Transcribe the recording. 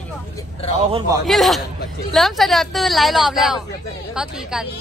เอาคนบอก นี่เหรอ เริ่มเสด็จตื่นหลายรอบแล้ว เขาตีกัน